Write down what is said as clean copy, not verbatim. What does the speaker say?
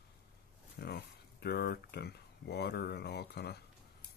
You know, dirt and water and all kind of.